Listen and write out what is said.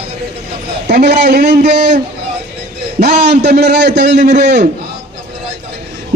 தமிழால் இணைந்து நாம் தமிழராய் தலை நிமிர்வோம்.